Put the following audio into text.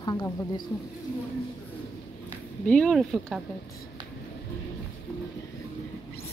Hang am for this one. Beautiful carpet.